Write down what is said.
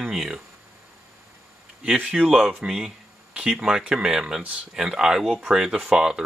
You. If you love me, keep my commandments, and I will pray the Father,